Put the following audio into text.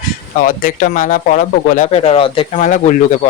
অর্ধেকটা মালা পরাবো গোলাপের আর অর্ধেকটা মালা গুল্লুকে।